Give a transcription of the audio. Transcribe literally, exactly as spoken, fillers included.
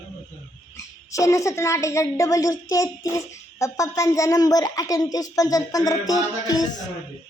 शहाण्णव सत्तावन्न अठ्ठेचाळीस डबल झिरो तेहतीस. पप्पांचा नंबर अठ्ठ्याण्णव तीस पंचावन्न पंधरा तेहतीस.